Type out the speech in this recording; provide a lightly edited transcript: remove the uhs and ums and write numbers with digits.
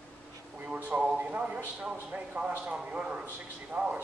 We were told, you know, your stoves may cost on the order of $60.